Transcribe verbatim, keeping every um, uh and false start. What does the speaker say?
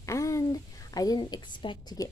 And I didn't expect to get